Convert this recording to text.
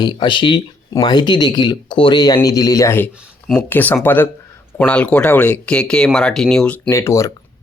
अशी माहिती देखील कोरे यांनी दिलेली आहे. मुख्य संपादक Kunal Kothawale, KK Marathi news network.